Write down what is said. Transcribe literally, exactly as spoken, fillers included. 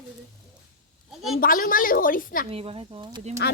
বালু মালু হরিস না।